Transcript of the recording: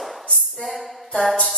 Step, touch,